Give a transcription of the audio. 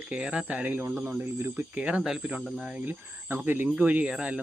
കയറാത്ത ആരെങ്കിലും ഉണ്ടെന്നുണ്ടെങ്കിൽ, ഗ്രൂപ്പിൽ കയറാൻ താല്പര്യം ഉണ്ടെന്നാണെങ്കിൽ നമുക്ക് ലിങ്ക് വഴി കയറാനല്ല.